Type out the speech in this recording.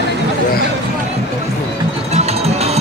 Ouais.